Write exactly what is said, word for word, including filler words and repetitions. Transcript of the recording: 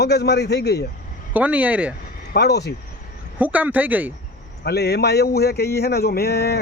મગજમારી થઈ ગઈ છે. કોની આયરે? પાડોશી. હું કામ થઈ ગઈ? એટલે એમાં એવું છે કે એ છે ને, જો મેં.